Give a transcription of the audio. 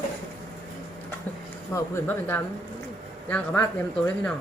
เบาพื้นบ่เป็นตาม ย่างกับมาเตรียมตัวเลยพี่น้อง